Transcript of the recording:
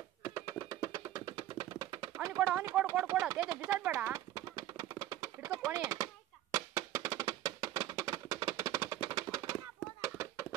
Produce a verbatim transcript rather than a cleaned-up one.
ಅವನಿಗೆ ಕೊಡು, ಅವನಿಗೆ ಕೊಡು, ಕೊಡು ಕೊಡು. ತೇಜ ಬಿಸಾಡ್ಬೇಡ, ಹಿಡ್ಕೊ ಕೋಣಿ.